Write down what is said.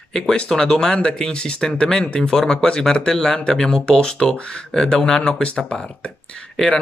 E questa è una domanda che insistentemente, in forma quasi martellante, abbiamo posto da un anno a questa parte. Era